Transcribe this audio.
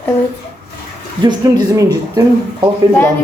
Evet. Düştüm, dizimi incittim. Allah benim belamı.